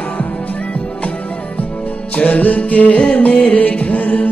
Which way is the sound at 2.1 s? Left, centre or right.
Left.